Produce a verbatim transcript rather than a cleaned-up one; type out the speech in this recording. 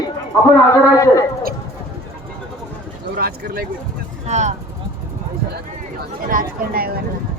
आपण हजर राहायचे. हा, राजकर ड्रायव्हरला.